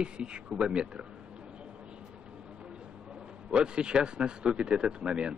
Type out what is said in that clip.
Тысяч кубометров. Вот сейчас наступит этот момент.